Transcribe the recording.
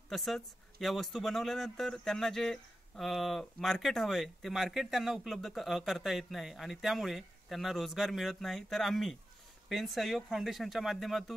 तसंच या वस्तू बनवल्यानंतर त्यांना जे मार्केट हवं आहे ते मार्केट त्यांना उपलब्ध करता येत नाही आणि त्यामुळे त्यांना रोजगार मिळत नाही. तर आम्ही पेन सहयोग फाउंडेशनच्या माध्यमातून.